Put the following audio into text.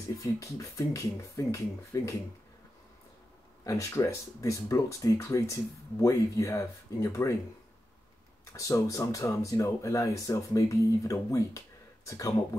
If you keep thinking, thinking, thinking and stress, this blocks the creative wave you have in your brain. So sometimes, allow yourself maybe even a week to come up with.